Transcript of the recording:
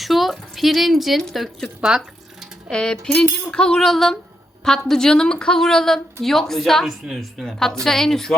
Şu pirincin döktük bak. Pirincimi kavuralım. Patlıcanımı kavuralım. Yoksa Patlıcan üstüne üstüne. Patlıcan en üstüne. Şu